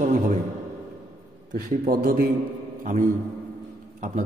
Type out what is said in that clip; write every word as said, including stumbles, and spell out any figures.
হবে। তো সেই পদ্ধতি আমি আপনাদের।